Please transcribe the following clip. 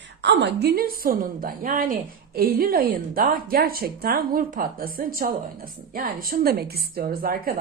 Ama günün sonunda, yani Eylül ayında gerçekten vur patlasın, çal oynasın. Yani şunu demek istiyoruz arkadaşlar.